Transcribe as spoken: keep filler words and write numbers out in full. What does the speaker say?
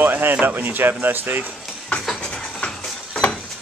Right hand up when you're jabbing though, Steve.